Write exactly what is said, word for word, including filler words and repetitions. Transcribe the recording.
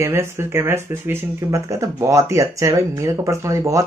Camera camera specification की बात करें तो बहुत ही अच्छा है भाई, मेरे को पर्सनली बहुत।